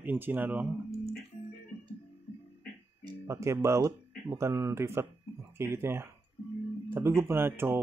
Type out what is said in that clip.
In China doang. Pakai baut, bukan rivet kayak gitu ya. Tapi gue pernah coba.